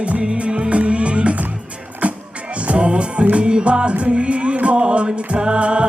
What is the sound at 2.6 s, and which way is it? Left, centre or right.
Music, right.